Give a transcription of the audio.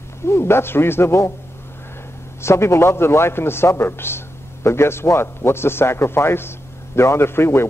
That's reasonable. Some people love their life in the suburbs. But guess what? What's the sacrifice? They're on the freeway.